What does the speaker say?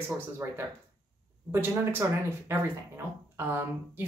Sources right there. But genetics aren't everything, you know? You